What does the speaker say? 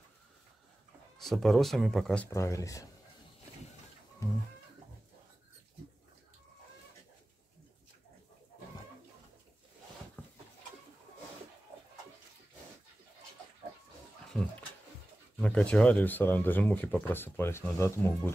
С опоросами пока справились. Накочегарили в сарае, даже мухи попросыпались. Надо от мух будет.